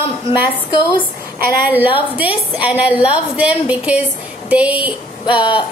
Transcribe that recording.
Mascoz, and I love this and I love them because they